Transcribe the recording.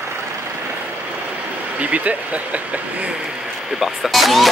Bibite e basta.